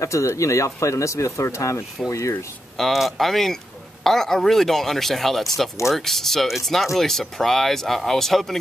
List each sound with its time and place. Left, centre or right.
0.0 s speech: left
2.8 s speech: centre